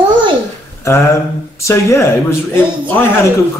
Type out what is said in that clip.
So yeah, I had a good.